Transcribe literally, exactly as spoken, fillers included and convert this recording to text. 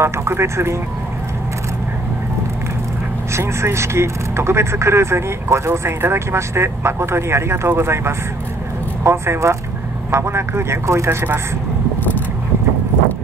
特別便進水式特別クルーズにご乗船いただきまして誠にありがとうございます。本船はまもなく入港いたします。